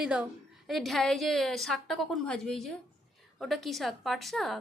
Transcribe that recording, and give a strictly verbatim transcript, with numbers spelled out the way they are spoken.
দাও। এই যে ঢ্যা- এই যে শাকটা কখন ভাজবে? এই যে ওটা কি শাক, পাট শাক?